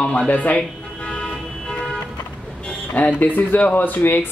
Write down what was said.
Other side. And this is your host Vivek.